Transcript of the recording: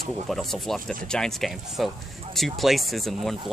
School, but also vlogged at the Giants game. So two places in one vlog.